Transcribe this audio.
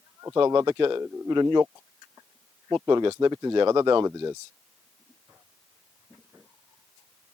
O taraflardaki ürün yok. Mut bölgesinde bitinceye kadar devam edeceğiz.